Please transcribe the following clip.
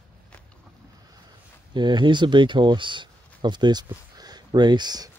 Yeah, he's a big horse of this race.